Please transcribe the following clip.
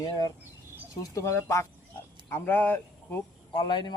সুস্থভাবে পাক। আমরা খুব অনলাইনে।